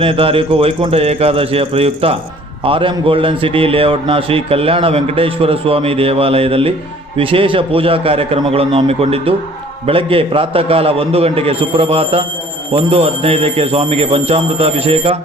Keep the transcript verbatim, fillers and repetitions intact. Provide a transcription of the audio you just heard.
ತಾರೀಕು ವೈಕುಂಠ ಏಕಾದಶಿಯ ಪ್ರಯುಕ್ತ R M golden city ಲೇಔಟ್ನ Shri ಕಲ್ಯಾಣ ವೆಂಕಟೇಶ್ವರ ಸ್ವಾಮಿ ದೇವಾಲಯದಲ್ಲಿ ವಿಶೇಷ ಪೂಜಾ ಕಾರ್ಯಕ್ರಮಗಳನ್ನು ಹಮ್ಮಿಕೊಂಡಿದ್ದು, ಬೆಳಗ್ಗೆ ಪ್ರಾತಃ ಕಾಲ ಒಂದು ಗಂಟೆಗೆ ಸುಪ್ರಭಾತ, ಒಂದು ಹದಿನೈದಕ್ಕೆ ಸ್ವಾಮಿಗೆ ಪಂಚಾಮೃತಾಭಿಷೇಕ.